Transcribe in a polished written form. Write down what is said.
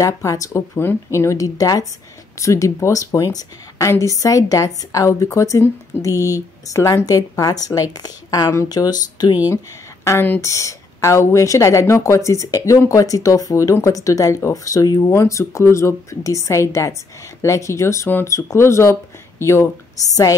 That part open, you know, the dart to the bust point, and the side that I will be cutting the slanted part like I'm just doing, and I will ensure that I don't cut it off, don't cut it totally off. So you want to close up the side dart, like you just want to close up your side.